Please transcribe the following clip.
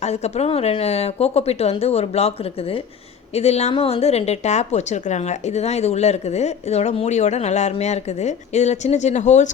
அதுக்கப்புறம் கோகோபீட் வந்து ஒரு பிளாக் இருக்குது. இது இல்லாமல் வந்து 2 டேப் வச்சுருக்குறாங்க. இதுதான் இது உள்ளே இருக்குது. இதோட மூடியோட நல்லா அருமையாக இருக்குது. இதில் சின்ன சின்ன ஹோல்ஸ்.